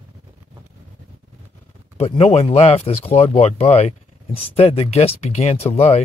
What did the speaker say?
But no one laughed as Claude walked by. Instead, the guests began to lie.